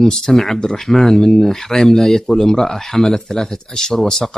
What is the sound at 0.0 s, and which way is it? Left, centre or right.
Speech, centre.